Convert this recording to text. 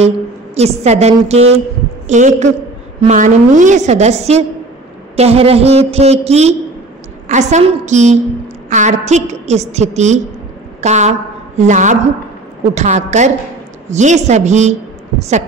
इस सदन के एक माननीय सदस्य कह रहे थे कि असम की आर्थिक स्थिति का लाभ उठाकर ये सभी।